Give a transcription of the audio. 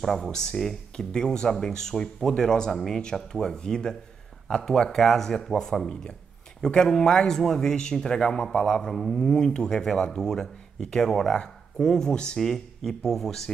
Para você, que Deus abençoe poderosamente a tua vida, a tua casa e a tua família. Eu quero mais uma vez te entregar uma palavra muito reveladora e quero orar com você e por você.